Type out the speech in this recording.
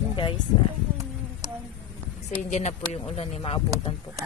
Guys. Kasi dyan na po yung ulan eh, maabutan po.